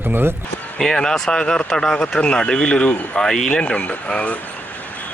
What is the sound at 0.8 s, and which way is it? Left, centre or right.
Speech, centre.